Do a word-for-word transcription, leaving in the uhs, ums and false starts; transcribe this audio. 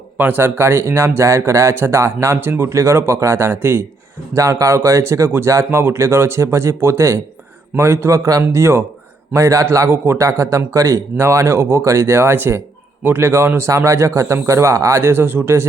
પણ સરકારી ઇનામ જાહેર કરાયા છતાં નામચીન બુટલેગરો પકડાતા નથી. જાણકારો કહે છે કે ગુજરાતમાં બુટલેગરો છે પછી પોતે મયુત્વ ક્રમદીઓ મહીરાત લાગુ ખોટા ખતમ કરી નવાને ઊભો કરી દેવાય છે. બુટલેગરોનું સામ્રાજ્ય ખતમ કરવા આદેશો છૂટે છે.